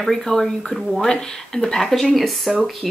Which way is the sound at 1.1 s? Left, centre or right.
Centre.